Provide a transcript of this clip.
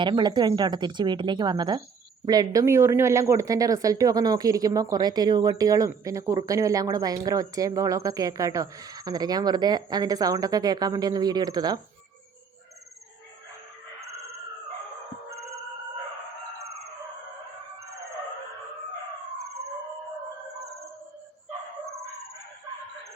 നേരം വെളുത്ത് കഴിഞ്ഞിട്ടോ തിരിച്ച് വീട്ടിലേക്ക് വന്നത്. ബ്ലഡും യൂറിനും എല്ലാം കൊടുത്തതിന്റെ റിസൾട്ടും ഒക്കെ നോക്കിയിരിക്കുമ്പോൾ കുറേ തെരുവ് പട്ടികളും പിന്നെ കുറുക്കനും എല്ലാം കൂടെ ഭയങ്കര ഒച്ചയും ബഹളമൊക്കെ കേൾക്കാം കേട്ടോ. എന്നിട്ട് ഞാൻ വെറുതെ അതിന്റെ സൗണ്ടൊക്കെ കേൾക്കാൻ വേണ്ടി ഒന്ന് വീഡിയോ എടുത്തതാണ്.